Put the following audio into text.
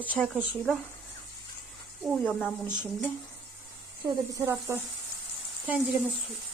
Çay kaşığıyla uğuyorum ben bunu şimdi. Şöyle bir tarafta tencereme su.